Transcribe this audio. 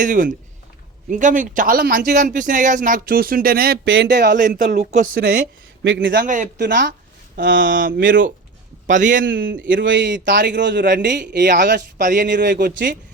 ఉంది. ఇంకా మీకు చాలా మంచిగా అనిపిస్తున్నాయి కదా నాకు చూస్తుంటేనే. పెయింటే కాదు, ఎంత లుక్ వస్తున్నాయి. మీకు నిజంగా చెప్తున్నా, మీరు 15-20 తారీఖు రోజు రండి. ఈ ఆగస్ట్ 15-20కి వచ్చి.